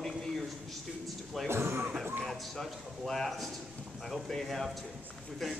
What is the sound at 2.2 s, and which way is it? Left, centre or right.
Speech, centre.